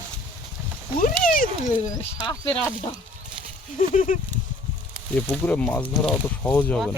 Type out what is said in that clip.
সাপের আড্ডা। এ পুকুরে মাছ ধরা অত সহজ হবে না।